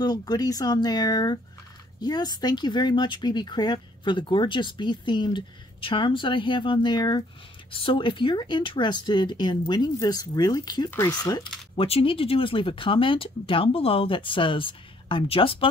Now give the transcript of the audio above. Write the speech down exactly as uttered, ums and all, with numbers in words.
Little goodies on there. Yes, thank you very much, Beebeecraft, for the gorgeous bee-themed charms that I have on there. So if you're interested in winning this really cute bracelet, what you need to do is leave a comment down below that says, I'm just buzzing.